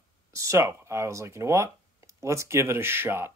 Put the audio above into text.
So I was like, you know what? Let's give it a shot.